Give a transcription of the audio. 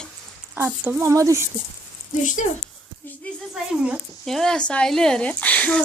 Attım ama düştü. Düştü mü? Düştüyse sayılmıyor. Ya sayılıyor ya.